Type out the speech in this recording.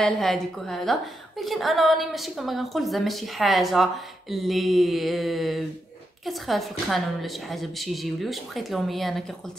هذيك وهذا. ولكن أنا راني ماشي كما كنقول زعما شي حاجة اللي كتخالف القانون ولا شي حاجة باش يجيو لي. واش بقيت لهم هي أنا كي قلت.